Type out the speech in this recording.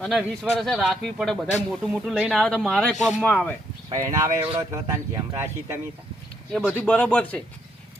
અને 20 વર્ષે રાખવી પડે. બધા મોટું મોટું લઈને આવે તો મારે કોમમાં આવે. પરિણામે એવડો થયો તાન જેમ રાશી તમે તા. એ બધું બરોબર છે.